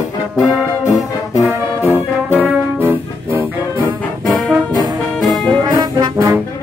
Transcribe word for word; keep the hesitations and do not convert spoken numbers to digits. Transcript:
(no speech)